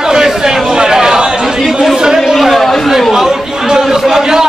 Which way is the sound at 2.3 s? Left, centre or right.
Centre.